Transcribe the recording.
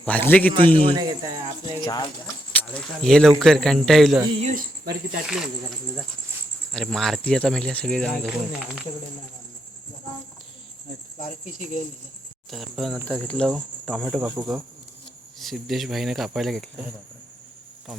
वाजले किती? ये लवकर, कंटाळलं. अरे मारती आता मेल्या सगळे जण धरून. तर आपण आता घेतलं टोमॅटो कापू का, सिद्धेश भाईने कापायला घेतलं.